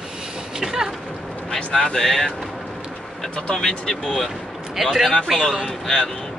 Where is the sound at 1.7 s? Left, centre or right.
Centre.